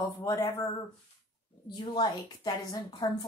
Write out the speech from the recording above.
Of whatever you like that isn't harmful.